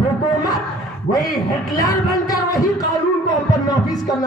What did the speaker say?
हुकूमत वही हिटलर बनकर वही कानून को हम पर नाफिज करना।